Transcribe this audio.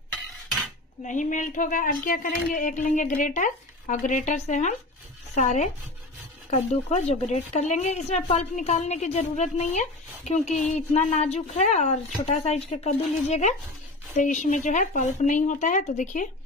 नहीं मेल्ट होगा। अब क्या करेंगे, एक लेंगे ग्रेटर और ग्रेटर से हम सारे कद्दू को जो ग्रेट कर लेंगे। इसमें पल्प निकालने की जरूरत नहीं है क्योंकि इतना नाजुक है और छोटा साइज का कद्दू लीजिएगा तो इसमें जो है पल्प नहीं होता है। तो देखिए।